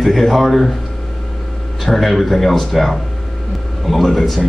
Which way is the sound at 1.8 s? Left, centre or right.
Centre.